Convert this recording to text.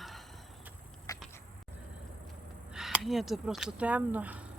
Ні, це просто темно.